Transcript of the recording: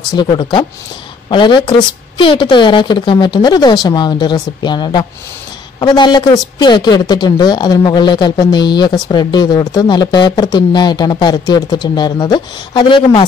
ബോക്സിൽ കൊടുക്കാം. വളരെ ക്രിസ്പി ആയിട്ട് തയ്യാറാക്കിയെടുക്കാൻ പറ്റുന്നൊരു ദോശമാവിന്റെ റെസിപ്പിയാണ് കേട്ടോ. അപ്പോൾ നല്ല ക്രിസ്പി ആക്കി എടുത്തിട്ടുണ്ട്. അതിന് മുകളിലേക്ക് അല്പം നെയ്യൊക്കെ സ്പ്രെഡ് ചെയ്ത് കൊടുത്ത് നല്ല പേപ്പർ തിന്നായിട്ടാണ് പരത്തി എടുത്തിട്ടുണ്ടായിരുന്നത്. അതിലേക്ക്